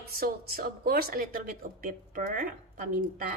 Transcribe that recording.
Salt. So of course, a little bit of pepper, paminta.